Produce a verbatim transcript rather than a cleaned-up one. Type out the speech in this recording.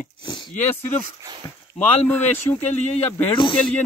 ये सिर्फ माल मवेशियों के लिए या भेड़ों के लिए।